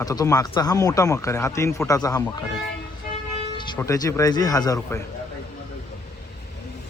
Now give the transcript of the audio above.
आता तो मागचा हा मोठा मखर आहे, हा 3 फुटाचा हा मखर आहे. छोट्याची प्राईज ही 1000 रुपये.